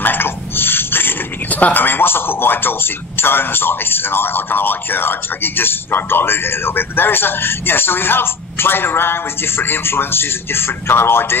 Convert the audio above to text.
Metal. I mean, once I put my dulcet tones on it, and I kind of like, I just kind of dilute it a little bit. But there is a, yeah, so we have played around with different influences and different kind of ideas.